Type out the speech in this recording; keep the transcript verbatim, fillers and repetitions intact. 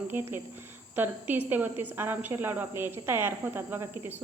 घेतलेत तर तीस ते बत्तीस आरामशीर लाडू आपले याचे तयार होतात. बघा किती.